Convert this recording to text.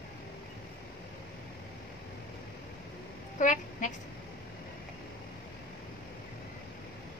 Correct. Next.